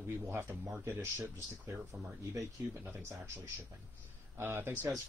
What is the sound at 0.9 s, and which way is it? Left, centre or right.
Speech, right.